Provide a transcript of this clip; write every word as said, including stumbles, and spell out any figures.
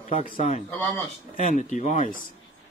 Plug sign and device.